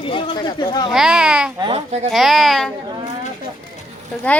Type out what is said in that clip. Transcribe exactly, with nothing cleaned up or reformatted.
হ্যাঁ হ্যাঁ, তো যাই।